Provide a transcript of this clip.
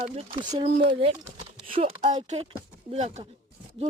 Abi kuşlarım böyle. Şu erkek, bir dakika. Dur.